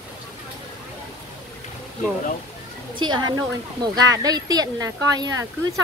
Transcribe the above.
Chị ở đâu? Chị ở Hà Nội. Mổ gà đây tiện là coi như là cứ cho.